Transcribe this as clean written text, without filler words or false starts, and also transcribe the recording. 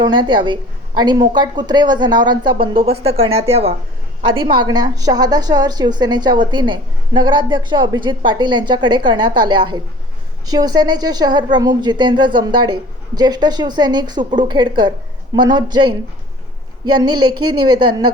हटवण्यात यावे आणि मोकाट कुत्रे व जनावरांचा बंदोबस्त करण्यात यावा आदी मागण्या शहादा शहर शिवसेनेच्या वतीने नगराध्यक्ष अभिजित पाटील यांच्याकडे करण्यात आल्या आहेत. शिवसेनेचे शहर प्रमुख जितेंद्र जमदाडे, ज्येष्ठ शिवसैनिक सुपडू खेडकर, मनोज जैन यांनी लेखी निवेदन.